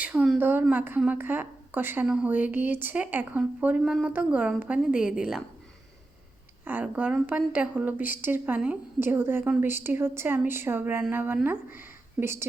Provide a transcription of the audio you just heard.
সুন্দর মাখা মাখা কষানো হয়ে গিয়েছে। এখন পরিমাণ মতো গরম পানি দিয়ে দিলাম। আর গরম পানিটা হলো বৃষ্টির পানি, যেহেতু এখন বৃষ্টি হচ্ছে আমি সব রান্না বান্না বৃষ্টির।